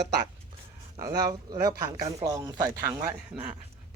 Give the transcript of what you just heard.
ตัก แล้วผ่านการกรองใส่ถังไว้นะฮะ